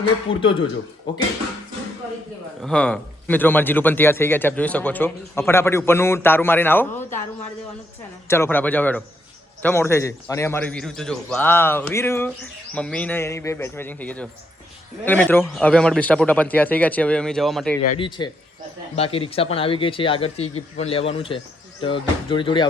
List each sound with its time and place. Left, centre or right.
0.3 s a man's voice: centre
2.6 s a man's voice: centre
8.3 s a man's voice: centre
17.8 s a man's voice: centre